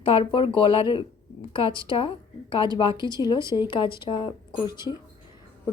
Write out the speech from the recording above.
তারপর গলার কাজ বাকি ছিল, সেই কাজটা করছি।